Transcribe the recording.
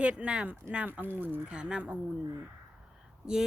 เฮ็ดน้ำองุ่นค่ะ น้ำองุ่น เย